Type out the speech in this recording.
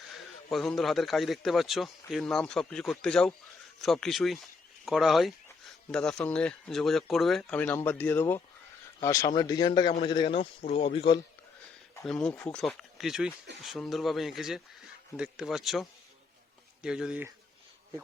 কত সুন্দর হাতের কাজ দেখতে পাচ্ছ। কেউ নাম সব কিছু করতে চাও, সব কিছুই করা হয়। দাদার সঙ্গে যোগাযোগ করবে, আমি নাম্বার দিয়ে দেবো। আর সামনের ডিজাইনটা কেমন হয়েছে দেখে নাও, পুরো অবিকল, মানে মুখ ফুক সব কিছুই সুন্দরভাবে এঁকেছে, দেখতে পাচ্ছ। কেউ যদি।